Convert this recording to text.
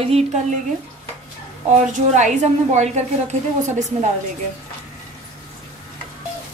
Heat कर लेंगे और जो राइस हमने बॉईल करके रखे थे वो सब इसमें डाल देंगे।